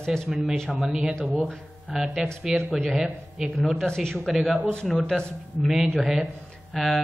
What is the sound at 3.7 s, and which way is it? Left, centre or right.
Speech, centre.